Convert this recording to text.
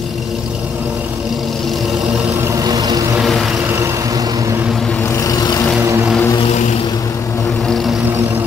(no speech)